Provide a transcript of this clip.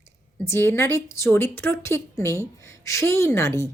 যে নারীর চরিত্র ঠিক নেই সেই নারী।